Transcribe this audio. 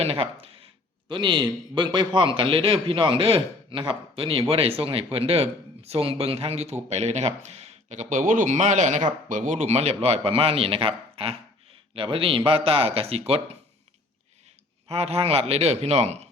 นะครับ ตัวนี้เบิ่งไปพร้อมกันเลยเด้อพี่น้องเด้อนะครับ ตัวนี้บ่ได้ส่งให้เพิ่นเด้อส่งเบิ่งทาง YouTube ไปเลยนะครับ แล้วก็เปิด volume มาแล้วนะครับ เปิด volume มาเรียบร้อยประมาณนี้นะครับอ่ะ แล้วทีนี้บาต้ากสิกด พาทางลัดเลยเด้อพี่น้อง